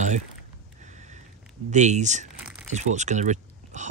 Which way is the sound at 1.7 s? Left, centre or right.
Right.